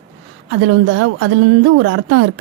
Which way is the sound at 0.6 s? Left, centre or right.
Right.